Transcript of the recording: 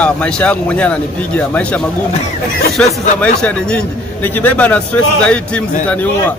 Maisha yangu mwenyewe ananipiga, maisha magumu. Stress za maisha ni nyingi. Nikibeba na stress za hii timu zitaniua.